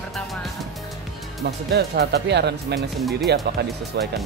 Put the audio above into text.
Pertama. Maksudnya tapi aransemennya sendiri apakah disesuaikan?